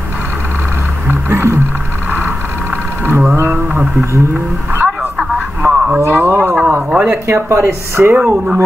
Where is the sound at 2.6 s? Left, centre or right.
Right.